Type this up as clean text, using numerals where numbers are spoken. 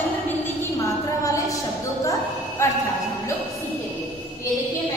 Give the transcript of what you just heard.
चंद्रबिंदी की मात्रा वाले शब्दों का अर्थ आज हम लोग सीखेंगे। ये देखिए, मैं